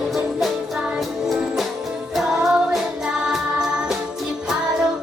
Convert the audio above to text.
เหมือนในฝัน เพราะเวลา ที่พาเรา